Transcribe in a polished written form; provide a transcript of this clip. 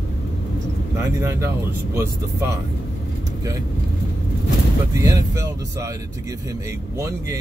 $99 was the fine, okay? But the NFL decided to give him a one-game